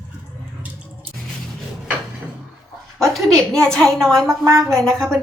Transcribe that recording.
วัตถุดิบเนี่ยใช้น้อยมากๆเลยนะคะ